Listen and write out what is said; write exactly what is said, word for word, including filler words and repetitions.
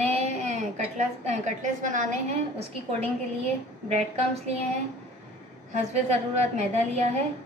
Cutlass cutlets बनाने हैं, उसकी कोटिंग के लिए ब्रेड क्रम्स लिए हैं, हस्ब ज़रूरत मैदा लिया है।